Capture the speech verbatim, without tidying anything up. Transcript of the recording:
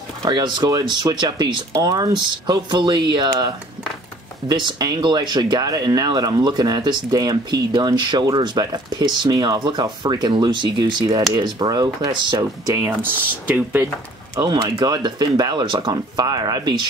Alright guys, let's go ahead and switch out these arms. Hopefully, uh, this angle actually got it, and now that I'm looking at it, this damn P. Dunne shoulder is about to piss me off. Look how freaking loosey-goosey that is, bro. That's so damn stupid. Oh my god, the Finn Balor's like on fire. I'd be